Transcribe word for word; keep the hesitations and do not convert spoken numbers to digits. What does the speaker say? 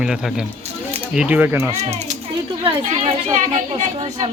মিলে থাকেন। ইউটিউবে কেন আসলেন? ইউটিউবে আইসি ভাই, সব আমার কষ্ট হয় ভালো।